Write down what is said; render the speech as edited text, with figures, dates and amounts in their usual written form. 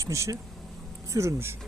Geçmişi sürülmüş.